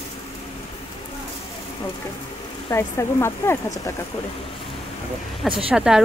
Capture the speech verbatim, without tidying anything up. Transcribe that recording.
ওকে, price থাকবে মাত্র এক হাজার টাকা করে। আচ্ছা, সাথে আরও।